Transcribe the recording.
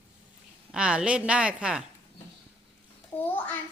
เล่นได้ค่ะ Two and